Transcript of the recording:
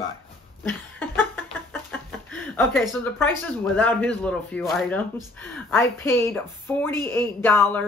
Bye. Okay, so the prices without his little few items, I paid $48.